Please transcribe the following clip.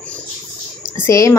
Same.